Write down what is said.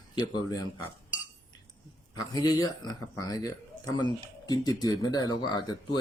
เทียบกับปริมาณผัก ผักให้เยอะๆนะครับ ผักให้เยอะ ถ้ามันกินจืดๆไม่ได้เราก็อาจจะต้วย